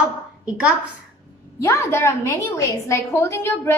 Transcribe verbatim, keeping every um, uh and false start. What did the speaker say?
Hiccups? Yeah, there are many ways, like holding your breath.